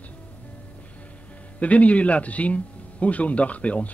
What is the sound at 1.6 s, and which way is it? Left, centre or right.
A man's voice, left.